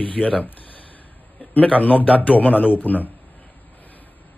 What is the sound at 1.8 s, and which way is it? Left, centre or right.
Speech, left.